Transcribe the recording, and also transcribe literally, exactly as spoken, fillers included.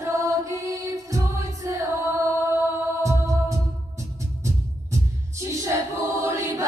Drogi w Trójcy On. Ciszę pól.